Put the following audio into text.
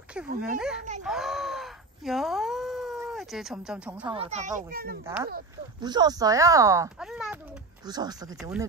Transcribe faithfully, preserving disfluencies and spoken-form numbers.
이렇게 보면은 야, 이제 점점 정상으로 다가오고 있습니다. 무서웠어요? 엄마도. 무서웠어, 그치? 오늘.